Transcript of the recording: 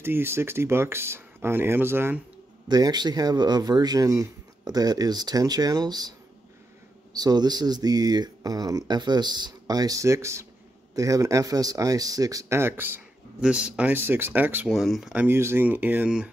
50, 60 bucks on Amazon. They actually have a version that is 10 channels. So this is the FS-i6. They have an FS-i6X. This i6X one I'm using in